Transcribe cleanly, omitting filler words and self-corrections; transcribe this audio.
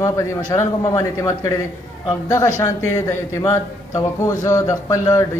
په دې مشرانو په ما باندې اعتماد کړی دی. او دغه شانتې د اعتماد توقع زه د خپل.